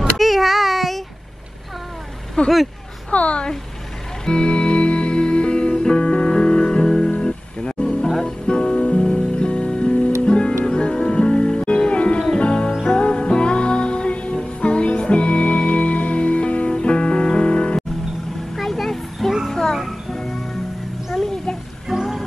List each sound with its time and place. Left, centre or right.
0.2 s a sound: centre
2.4 s a woman's voice: left
4.3 s music: left; by 8.4 s centre
8.5 s music: left
8.7 s music: left
9.0 s music: left
18.6 s vehicle: centre
19.2 s child singing: centre
19.5 s music: centre
21.9 s music: centre